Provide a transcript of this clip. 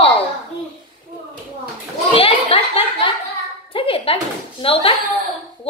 Yes, back, back, back. Take it back. No, back.